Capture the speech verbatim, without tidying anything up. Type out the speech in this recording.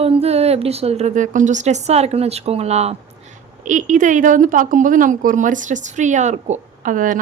வந்து எப்படி சொல்கிறது, கொஞ்சம் ஸ்ட்ரெஸ்ஸாக இருக்குன்னு வச்சுக்கோங்களேன். இ இதை இதை வந்து பார்க்கும்போது நமக்கு ஒரு மாதிரி ஸ்ட்ரெஸ் ஃப்ரீயாக இருக்கும். அதை.